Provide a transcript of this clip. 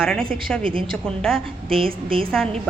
మరణశిక్ష విధించకుండా దేశాన్ని.